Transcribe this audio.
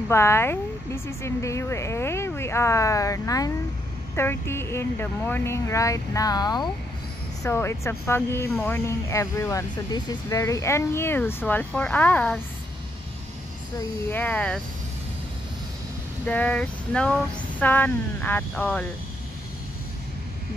Dubai. This is in the UAE. We are 9:30 in the morning right now. So it's a foggy morning, everyone. So this is very unusual for us. So yes, there's no sun at all.